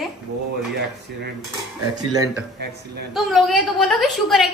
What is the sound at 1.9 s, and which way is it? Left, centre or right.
Speech, centre.